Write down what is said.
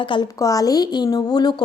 కలుపుకోవాలి. ఈ నువ్వులు.